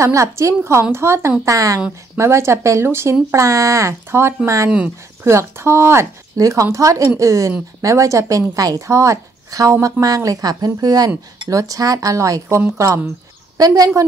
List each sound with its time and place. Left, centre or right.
0.0 s a woman's voice: right
4.6 s speech: centre
5.2 s a woman's voice: right
13.6 s a woman's voice: right